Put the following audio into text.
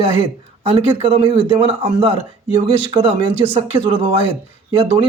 आहेत. अनिकेत कदम हे विद्यमान आमदार योगेश कदम यांचे सख्खे चुलत भाऊ आहेत. या दोन्ही.